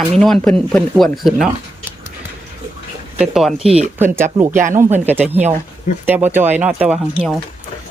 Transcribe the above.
มีนวลเพิ่นอ้วนขึ้นเนาะ แต่ตอนที่เพิ่นจับลูกยานมเพิ่นก็จะเหี่ยว แต่บ่จอยเนาะแต่ว่าหังเหี่ยว